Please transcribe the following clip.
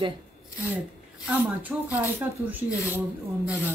Evet. Ama çok harika turşu yedik onda da.